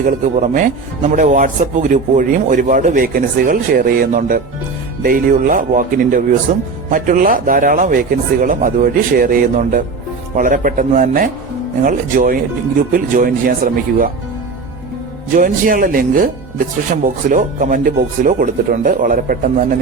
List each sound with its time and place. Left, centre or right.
0.0 s speech: right
15.4 s speech: right